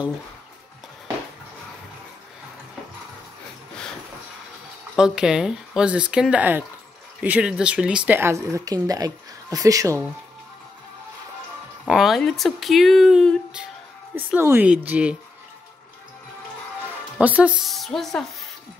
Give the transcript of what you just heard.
Okay, what's this? Kinder Egg. You should have just released it as the Kinder Egg official. Oh, it looks so cute. It's Luigi. What's this? What's that?